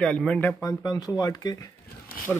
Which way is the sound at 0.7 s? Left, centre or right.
Left.